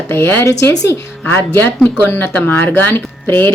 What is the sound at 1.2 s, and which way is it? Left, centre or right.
Speech, left.